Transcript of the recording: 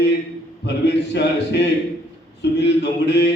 Parvez Shaikh, Sunil Dongde.